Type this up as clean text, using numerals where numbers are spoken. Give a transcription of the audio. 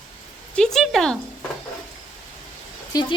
ചീച്ചിട്ടോ? ചീച്ചി.